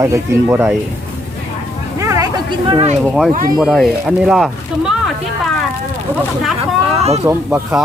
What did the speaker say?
ก็กินบ่ได้ แนวไหนก็กินบ่ได้ เออ บักหอยกินบ่ได้ อันนี้ล่ะ สมอ 10 บาท บักขามป้อม บักสม บักขา